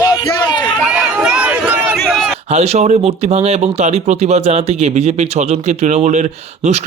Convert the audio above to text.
হালিশহরে মূর্তি ভাঙা এবং তারই প্রতিবাদ জানাতে গিয়ে বিজেপির ছজনকে তৃণমূলের।